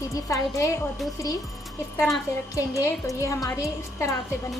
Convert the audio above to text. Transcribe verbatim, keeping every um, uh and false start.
सीधी side है और दूसरी इस तरह से रखेंगे तो ये हमारी इस तरह से बनी।